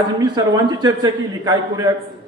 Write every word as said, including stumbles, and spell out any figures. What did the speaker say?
आज मी सर्वांची चर्चा केली, काय करूया.